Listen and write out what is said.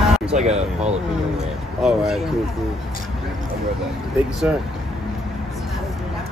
It's like a jalapeno ranch. All right, cool, cool. I'll be right back. Thank you, sir.